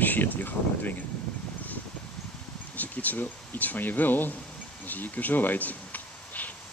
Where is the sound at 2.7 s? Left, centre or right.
Left.